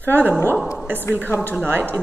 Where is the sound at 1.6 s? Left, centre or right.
Right.